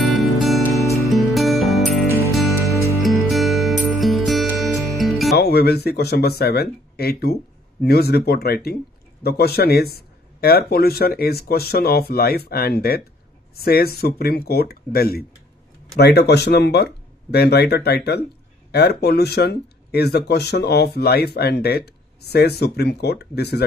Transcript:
Now we will see question number 7, A2, news report writing. The question is, air pollution is question of life and death, says Supreme Court, Delhi. Write a question number, then write a title. Air pollution is the question of life and death, says Supreme Court. This is a